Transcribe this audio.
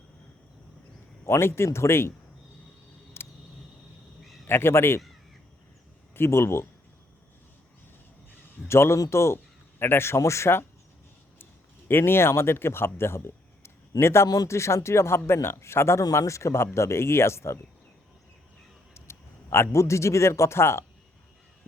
অনেক দিন ধরেই একেবারে কি বলবো জ্বলন্ত একটা সমস্যা। এ নিয়ে আমাদেরকে ভাবতে হবে। নেতা মন্ত্রী শান্তিরা ভাববেন না, সাধারণ মানুষকে ভাবতে হবে, এগিয়ে আসতে হবে। আর বুদ্ধিজীবীদের কথা।